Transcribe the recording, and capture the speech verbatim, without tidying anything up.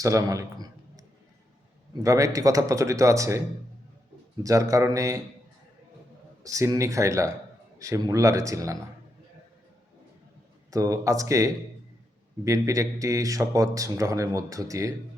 আসসালামু আলাইকুম। গ্রামে একটি কথা প্রচলিত আছে, যার কারণে সিন্নি খাইলা সে মোল্লারে চিনলা না। তো আজকে বিএনপির একটি শপথ গ্রহণের মধ্য দিয়ে।